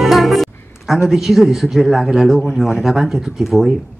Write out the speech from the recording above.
Hanno deciso di suggellare la loro unione davanti a tutti voi.